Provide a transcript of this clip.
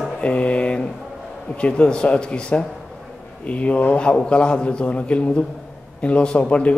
Ujeeddada socodkiisa iyo waxa uu kala hadli doono Galmudug in loo soo bandhigo.